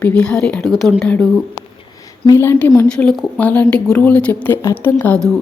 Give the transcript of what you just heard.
విహారి అడుగుతుంటాడు. మీలాంటి మనుషులకు మాలాంటి గురువులు చెప్తే అర్థం కాదు.